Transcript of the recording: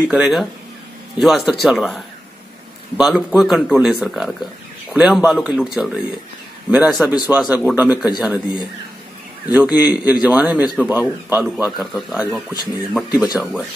करेगा जो आज तक चल रहा है। बालू पर कोई कंट्रोल नहीं सरकार का, खुलेआम बालू की लूट चल रही है। मेरा ऐसा विश्वास है, गोड्डा में कझिया नदी है जो कि एक जमाने में इसमें बालू हुआ करता था, आज वहाँ कुछ नहीं है, मट्टी बचा हुआ है।